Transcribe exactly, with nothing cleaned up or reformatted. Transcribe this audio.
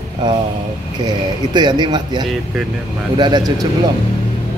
Oke, itu ya nikmat ya. Itu nikmat. Udah ada cucu belum?